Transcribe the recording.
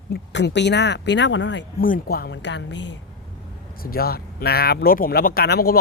ถึงปีหน้า ปีหน้าผ่อนเท่าไหร่หมื่นกว่าเหมือนกันพี่ สุดยอดนะครับ รถผมรับประกันนะบางคนบอก